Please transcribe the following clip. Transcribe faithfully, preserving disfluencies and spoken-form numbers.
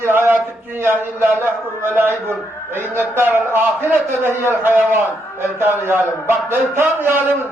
Hayatü dünya illa lehvun ve laibun ve innet dârel âhirete lehiyel hayvan. Levkânu yâlemun. Bak levkânu yâlemun.